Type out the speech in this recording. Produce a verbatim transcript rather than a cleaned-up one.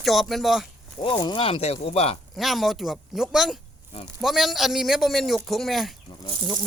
จอบแม่นบ่ โอ้งามแท้ครูบา งามบ่จวบยกเบิ่ง อืม บ่แม่นอันนี้แม่บ่แม่นยกถุงแม่ ยกเลย ยก.